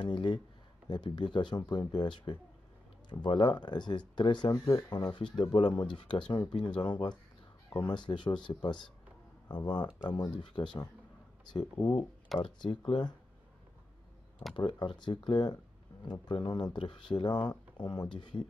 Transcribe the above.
Annuler la publication.php. Voilà, c'est très simple. On affiche d'abord la modification et puis nous allons voir comment les choses se passent avant la modification. C'est où article. Après article, nous prenons notre fichier là, on modifie.